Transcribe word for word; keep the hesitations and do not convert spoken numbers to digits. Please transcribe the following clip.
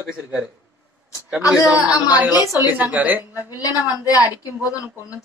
பேசியிருக்காரு. அது ஆமா, அதுலயே சொல்லியிருந்தாங்க பாத்தீங்களா, வில்லனை வந்து அடிக்கும் போது உனக்கு ஒண்ணும்.